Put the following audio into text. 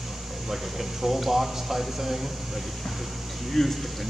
Like a control box type thing that you use to